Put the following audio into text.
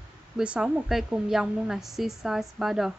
16 một cây cùng dòng luôn này, Seaside Spider.